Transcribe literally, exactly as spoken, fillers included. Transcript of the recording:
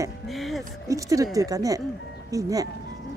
ね、生きてるっていうかね、うん、いいね。